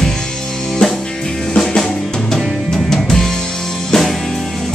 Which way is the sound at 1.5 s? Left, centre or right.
Centre.